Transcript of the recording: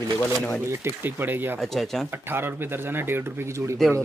Available होने वाली। ये टिक टिक पड़ेगी आपको। अच्छा। 18 रुपये दर्जन है, 1.5 रुपये की जोड़ी। 1.5।